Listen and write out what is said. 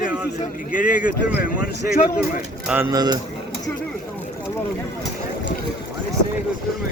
Geriye götürmeyin, Manisa'ya götürmeyin. Anladım. Manisa'ya götürmeyin.